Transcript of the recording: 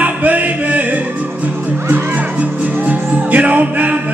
Baby. Get on down.